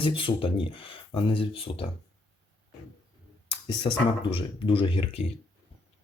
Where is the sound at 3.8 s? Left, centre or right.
Left.